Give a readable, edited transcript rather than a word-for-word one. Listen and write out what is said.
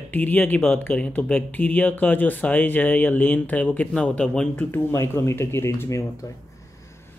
Bacteria की बात करें तो बैक्टीरिया का जो साइज है या लेंथ है वो कितना होता है, 1 to 2 micrometer की रेंज में होता है।